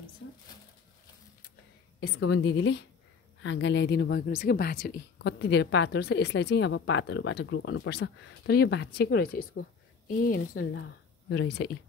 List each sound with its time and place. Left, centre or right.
2.1 s speech: left